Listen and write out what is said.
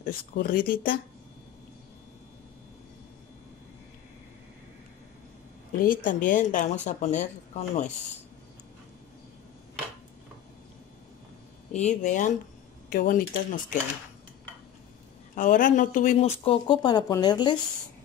Escurridita. Y también la vamos a poner con nuez. Y vean qué bonitas nos quedan. Ahora no tuvimos coco para ponerles.